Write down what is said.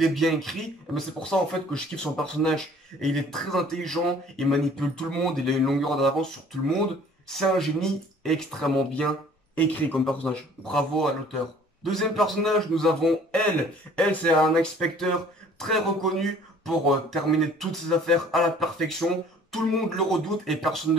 Est bien écrit, mais c'est pour ça en fait que je kiffe son personnage. Et il est très intelligent, il manipule tout le monde, il a une longueur d'avance sur tout le monde. C'est un génie extrêmement bien écrit comme personnage. Bravo à l'auteur. Deuxième personnage, nous avons L. L, c'est un inspecteur très reconnu pour terminer toutes ses affaires à la perfection. Tout le monde le redoute et personne ne